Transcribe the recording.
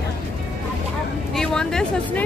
Do you want this, Hasnain?